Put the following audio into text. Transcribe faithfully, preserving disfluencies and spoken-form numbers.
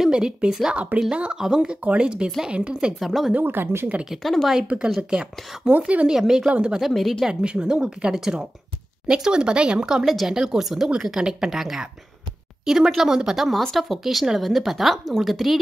Merit பேஸில், அப்படி இல்லைனா அவங்க காலேஜ் பேஸில் என்ட்ரன்ஸ் எக்ஸாமில் வந்து உங்களுக்கு அட்மிஷன் கிடைக்கிறதுக்கான வாய்ப்புகள் இருக்குது. மோஸ்ட்லி வந்து எம்ஏக்கெலாம் வந்து பார்த்தா மெரிட்டில் அட்மிஷன் வந்து உங்களுக்கு கிடைச்சிரும். நெக்ஸ்ட் வந்து பார்த்தா எம்காமில் ஜென்ரல் கோர்ஸ் வந்து உங்களுக்கு கண்டக்ட் பண்ணுறாங்க. இது மட்டும் இல்லாமல் வந்து பார்த்தா master of vocational வந்து பார்த்தா உங்களுக்கு த்ரீ.